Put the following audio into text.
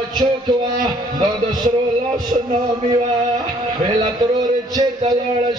چوک وا، دا د سرو لاسو نامي وا. ویله ترورې چېرته لاړه؟